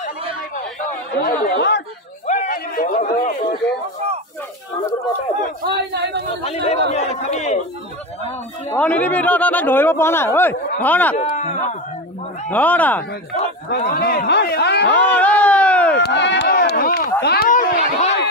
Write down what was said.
অ নিদিবি, তই তাক ধৰিব পৰা নাই। ঐ ধৰ তাক, ধৰ তাক। ধৰ।